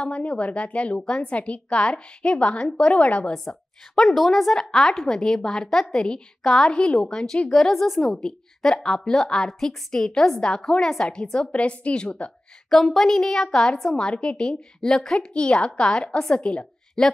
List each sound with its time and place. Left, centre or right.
0.0 s a woman's voice: centre
3.4 s a woman's voice: centre
12.6 s a woman's voice: centre